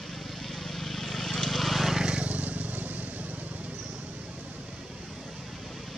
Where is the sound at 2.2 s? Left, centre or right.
Right.